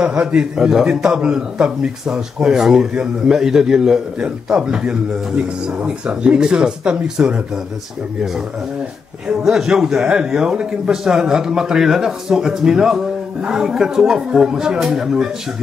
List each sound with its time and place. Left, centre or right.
0.0 s speech: right
9.4 s speech: centre